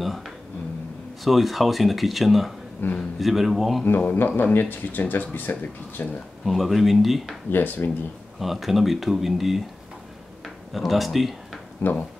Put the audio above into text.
So it's house in the kitchen. Is it very warm? No, not near kitchen, just beside the kitchen. But very windy? Yes, windy. Cannot be too windy. Dusty? No.